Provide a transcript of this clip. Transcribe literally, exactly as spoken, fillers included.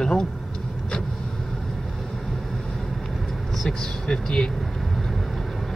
Home. six fifty-eight.